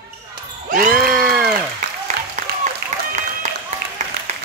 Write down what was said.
Yeah.